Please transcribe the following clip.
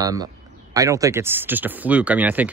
I don't think it's just a fluke. I mean, I think